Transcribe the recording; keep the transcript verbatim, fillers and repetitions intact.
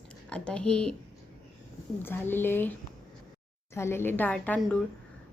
आता ही झालेले झालेले डाळ तांदूळ.